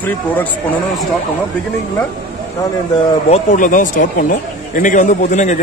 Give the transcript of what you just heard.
Free products பண்ணணும் start பண்ணோம். பிகினிங்கில் நாங்கள் இந்த பாத் பவுடரில் தான் ஸ்டார்ட் பண்ணோம். இன்றைக்கி வந்து பார்த்தீங்கன்னா எங்கள்